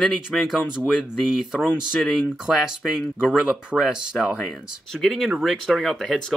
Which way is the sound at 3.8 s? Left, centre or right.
Centre.